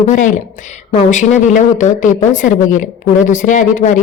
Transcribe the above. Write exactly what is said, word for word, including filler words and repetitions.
उभं राहिलं. मावशीनं दिलं होतं ते पण सर्व गेलं. पुढं दुसऱ्या आदितवारी.